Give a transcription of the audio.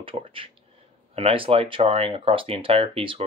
Torch. A nice light charring across the entire piece where